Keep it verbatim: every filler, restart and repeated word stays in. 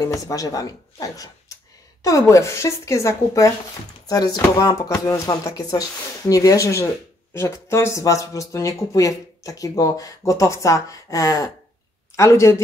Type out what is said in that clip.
Z warzywami. Także to by były wszystkie zakupy. Zaryzykowałam, pokazując Wam takie coś. Nie wierzę, że, że ktoś z Was po prostu nie kupuje takiego gotowca, e, a ludzie